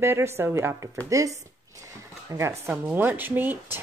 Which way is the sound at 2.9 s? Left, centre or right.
Right.